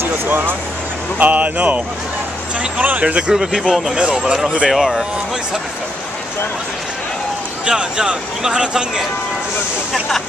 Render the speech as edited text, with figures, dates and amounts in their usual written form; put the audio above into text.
See what's going on? No. There's a group of people in the middle, but I don't know who they are. じゃあ今原懺悔。